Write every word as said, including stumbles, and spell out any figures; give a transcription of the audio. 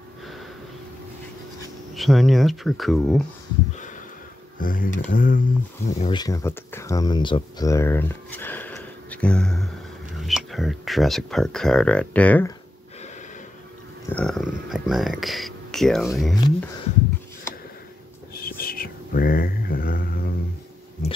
So, yeah, that's pretty cool. And, um, yeah, we're just gonna put the commons up there, and just gonna just put a Jurassic Park card right there. Um, Magmatic Galleon. It's just rare. Um,